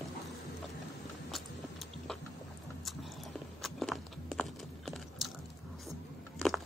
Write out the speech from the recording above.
(no speech)